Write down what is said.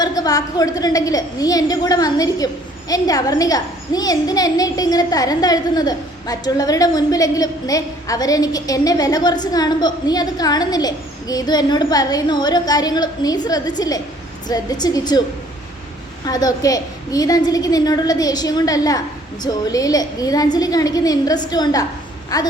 അവർക്ക് വാക്ക് കൊടുത്തിട്ടുണ്ടെങ്കിൽ നീ എന്റെ കൂടെ വന്നിരിക്കും. എന്റെ അവർണിക, നീ എന്തിനാ എന്നെ ഇട്ട് ഇങ്ങനെ തരം താഴ്ത്തുന്നത്? മറ്റുള്ളവരുടെ മുൻപിലെങ്കിലും അവരെനിക്ക് എന്നെ വില കുറച്ച് കാണുമ്പോൾ നീ അത് കാണുന്നില്ലേ? ഗീതു എന്നോട് പറയുന്ന ഓരോ കാര്യങ്ങളും നീ ശ്രദ്ധിച്ചില്ലേ? ശ്രദ്ധിച്ചു കിച്ചു. അതൊക്കെ ഗീതാഞ്ജലിക്ക് നിന്നോടുള്ള ദേഷ്യം കൊണ്ടല്ല, ജോലിയിൽ ഗീതാഞ്ജലി കാണിക്കുന്ന ഇൻട്രസ്റ്റ് കൊണ്ടാ. അത്.